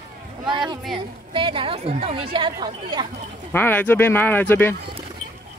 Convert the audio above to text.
妈在后面。飞，然后手动一下跑掉。妈来这边，妈来这边。